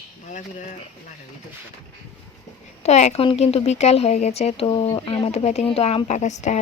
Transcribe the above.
তো এখন কিন্তু বিকাল হয়ে গেছে, তো আমাদের বাড়িতে কিন্তু আম পাকা স্টার্ট।